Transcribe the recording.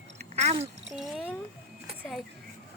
আম। 3 4।